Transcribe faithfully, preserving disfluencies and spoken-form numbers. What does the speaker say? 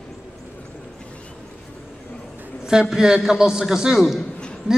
Fepie kalosakasu.